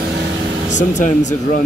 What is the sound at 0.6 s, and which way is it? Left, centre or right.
Speech, left.